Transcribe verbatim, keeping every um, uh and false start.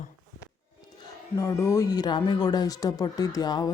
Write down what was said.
ನೋಡು, ಈ ರಾಮೇಗೌಡ ಇಷ್ಟಪಟ್ಟಿದ್ದು ಯಾವ.